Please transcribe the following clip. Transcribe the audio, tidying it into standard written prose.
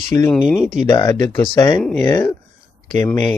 Syiling ini tidak ada kesan ya, kemek.